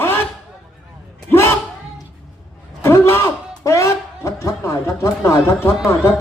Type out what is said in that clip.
ยก ครึ่งรอบเปิดชัดๆหน่อยชัดๆหน่อยชัดๆหน่อยชัด